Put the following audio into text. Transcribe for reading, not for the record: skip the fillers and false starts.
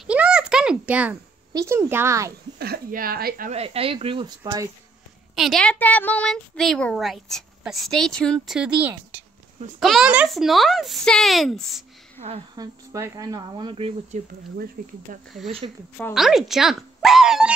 You know, that's kind of dumb. We can die. Yeah, I agree with Spike. And at that moment, they were right. But stay tuned to the end. Come on, that's nonsense! Spike, I know, I want to agree with you, but I wish we could duck. I wish we could follow. I'm gonna jump.